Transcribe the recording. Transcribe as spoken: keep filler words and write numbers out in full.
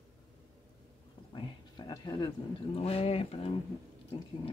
Hope my fat head isn't in the way, but I'm thinking